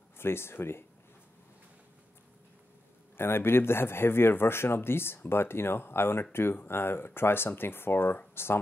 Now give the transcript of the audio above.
Fleece hoodie. And I believe they have heavier version of these, but you know, I wanted to try something for summer.